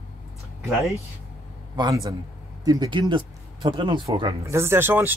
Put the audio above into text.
Gleich Wahnsinn. Dem Beginn des Verbrennungsvorganges. Das ist der Schornstein.